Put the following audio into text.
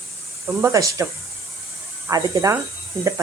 ரொம்ப கஷ்டம். அதுக்கு தான் இந்த.